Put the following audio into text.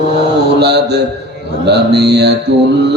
ইউলাদ ওয়া লাম ইয়াকুল।